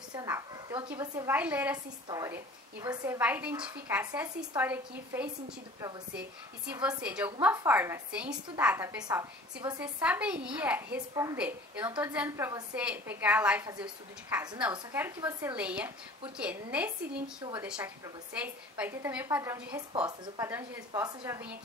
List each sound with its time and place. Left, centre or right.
0.1 s a woman's voice: centre
17.4 s a woman's voice: centre
17.6 s a woman's voice: centre